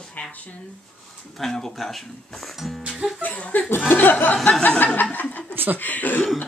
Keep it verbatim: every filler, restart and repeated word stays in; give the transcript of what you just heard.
Passion. Pineapple passion.